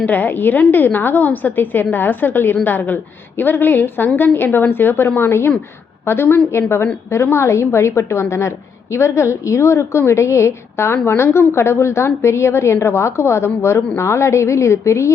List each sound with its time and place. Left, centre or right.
0.0 s a woman's voice: left
10.9 s a woman's voice: left